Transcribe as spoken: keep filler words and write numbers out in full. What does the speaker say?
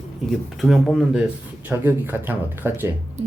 이게 두 명 뽑는데 자격이 같아, 안 같아? 같지?